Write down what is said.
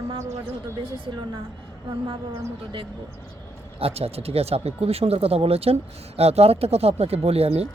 মা বাবা যেহেতু বেঁচে ছিল না, আমার মা বাবার মতো দেখবো। আচ্ছা আচ্ছা, ঠিক আছে, আপনি খুবই সুন্দর কথা বলেছেন। তো আরেকটা কথা আপনাকে বলি আমি।